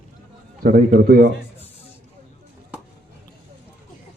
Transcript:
चढाई करतोय.